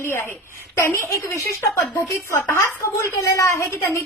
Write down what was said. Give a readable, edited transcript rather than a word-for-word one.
आहे. त्यांनी एक विशिष्ट पद्धतीत स्वतःच कबूल केलेलं आहे की त्यांनी.